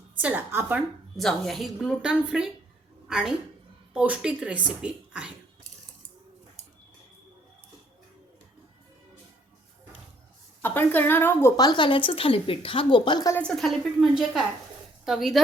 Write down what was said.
चला आपण जाऊया. ही ग्लुटन फ्री आणि पौष्टिक रेसिपी आहे. आपण करणार आहोत गोपालकाल्याचं थालीपीठ. हा गोपालकाल्याचं थालीपीठ म्हणजे काय, तर विदर्भ.